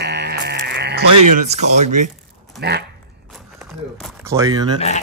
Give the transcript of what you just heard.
Clay Unit's calling me. Matt. Who? Clay Unit.